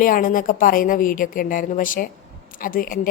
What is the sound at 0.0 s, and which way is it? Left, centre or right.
Speech, left.